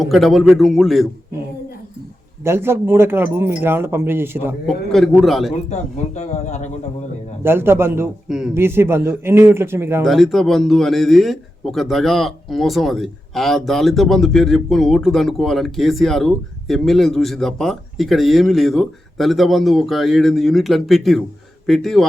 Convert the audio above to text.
ఒక్క double bedroom కూడా లేదు. దళితులకు 3 ఎకరాల భూమి మీ గ్రామంలో పంపిణీ చేసిర్రా? ఒక్కరికి కూడా రాలే. దళిత బంధు, బీసీ బంధు ఎన్ని యూనిట్లు వచ్చినాయి మీ గ్రామంలో? దళిత బంధు అనేది ఒక దగా మోసం. అది ఆ దళిత బంధు పేరు చెప్పుకొని ఓట్లు దండుకోవాలని కేసీఆర్ ఎమ్మెల్యేలు చూసి తప్ప ఇక్కడ ఏమీ లేదు. దళిత బంధు ఒక 7-8 యూనిట్లు అని పెట్టిరు. పెట్టి.